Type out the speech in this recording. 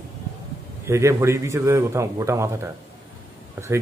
হেগে ভরিয়ে দিয়েছে তোদের গোটা গোটা মাথাটা। আর সেই।